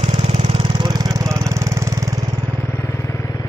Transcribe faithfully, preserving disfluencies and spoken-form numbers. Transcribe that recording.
और इसमें प्लान है।